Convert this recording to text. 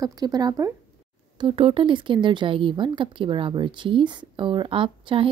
Cup के बराबर। तो टोटल इसके अंदर जाएगी 1 कप के बराबर चीज़, और आप चाहें।